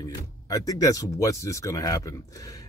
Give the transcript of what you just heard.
you. I think that's what's just going to happen.